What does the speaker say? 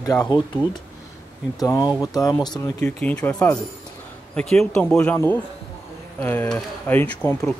Agarrou tudo. Então eu vou estar mostrando aqui o que a gente vai fazer. Aqui é o tambor já novo. A gente compra o